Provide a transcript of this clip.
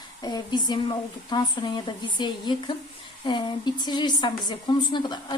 Vizem olduktan sonra ya da vizeye yakın bitirirsem vize konusuna kadar.